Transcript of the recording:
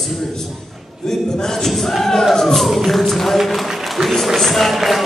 Series. The matches that you guys are seeing here tonight, these are SmackDown.